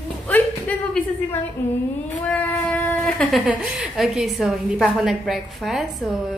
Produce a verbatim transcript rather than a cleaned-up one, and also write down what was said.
Uy, doon mo bisa si Mami. Mwah! Okay, so hindi pa ako nag-breakfast. So,